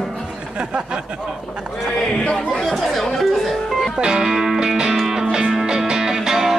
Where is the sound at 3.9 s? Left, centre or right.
Centre.